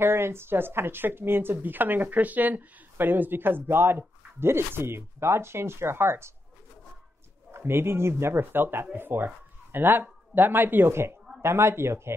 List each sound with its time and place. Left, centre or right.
0.0 s speech: right
7.5 s a man's voice: right